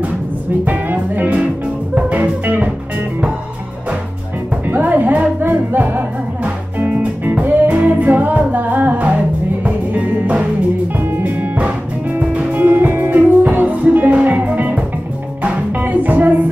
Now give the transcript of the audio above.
Sweet darling. But heaven love is all I feel. Ooh, it's too bad. It's just.